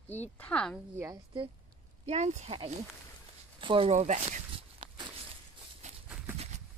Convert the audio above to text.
I tam jest więcej borówek.